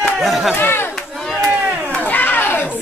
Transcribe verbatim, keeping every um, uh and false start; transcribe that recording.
Yes!